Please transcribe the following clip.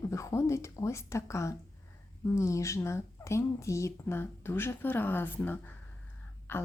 Виходить ось така ніжна, тендітна, дуже виразна.